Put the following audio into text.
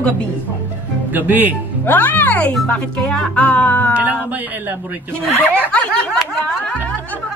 Gabi? Gabi. Ay! Bakit kaya? Kailangan ba i-elaborate yung Hindi! Ay, di pala! Di ba?